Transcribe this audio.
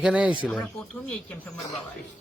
এখানে ছিলেন? আমরা প্রথমেই এই ক্যাম্পে আমার বাবা এসেছে।